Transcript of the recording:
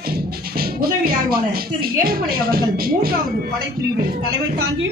உதவி ஆய்வாளர் திரு ஏழுமலை அவர்கள் மூன்றாவது படைப்பிரிவை தலைமை தாங்கி.